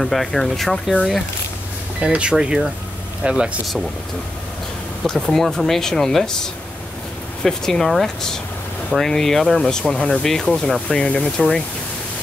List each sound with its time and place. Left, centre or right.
0.0 s speech: centre
2.0 s speech: right
5.0 s speech: centre